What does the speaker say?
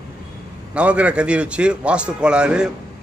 நவகிரக கதிர்வீச்சு, வாஸ்து கோளாறு.